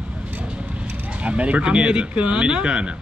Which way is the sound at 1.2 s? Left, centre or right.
Right.